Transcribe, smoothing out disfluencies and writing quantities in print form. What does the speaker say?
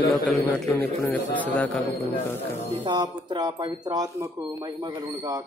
కలుగునట్లు ఇప్పుడు ఎప్పుడు సదాకాలం కలుగును గాక. పితా పుత్ర పవిత్రాత్మకు మహిమ కలుగును గాక.